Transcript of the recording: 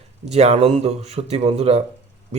যে আনন্দ, সত্যি বন্ধুরা।